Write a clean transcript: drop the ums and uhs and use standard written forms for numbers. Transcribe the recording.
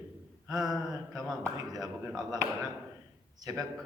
Ha tamam, ne güzel, bugün Allah bana sebep.